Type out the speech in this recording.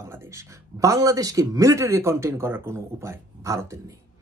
বাংলাদেশকে military contain করার কোনো উপায় ভারতের নেই।